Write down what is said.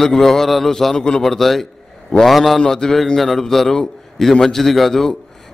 వ్యవహారాలు సానుకూల పడతాయి. వాహనాలను అతివేగంగా నడుపుతారు. ఇది మంచిది కాదు.